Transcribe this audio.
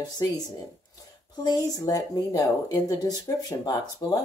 Seasoning? Please let me know in the description box below.